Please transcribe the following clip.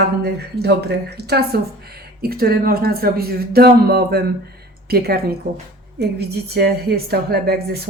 Dawnych, dobrych czasów i który można zrobić w domowym piekarniku. Jak widzicie, jest to chlebek ze